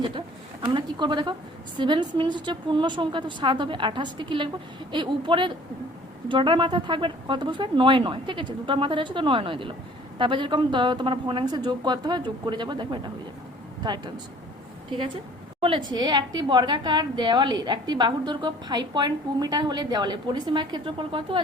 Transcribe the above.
যেটা আমরা কি করবো দেখো, 7 মিনস হচ্ছে পূর্ণ সংখ্যা, তো 7 হবে। 28কে কী লিখবো? এই উপরে জটার মাথায় থাকবে কত বসবে? 9 9, ঠিক আছে? দুটোর মাথায় রয়েছে তো 9 9 দিলাম। তারপর যেরকম তোমার ভগ্নাংশে যোগ করতে হয়, যোগ করে যাবো, দেখো এটা হয়ে যাবে কারেক্ট আনসার, ঠিক আছে? বলেছে একটি বর্গাকার দেওয়ালের একটি বাহুর দৈর্ঘ্য 5.2 মিটার হলে দেওয়ালের পরিসীমার ক্ষেত্রফল কত? আর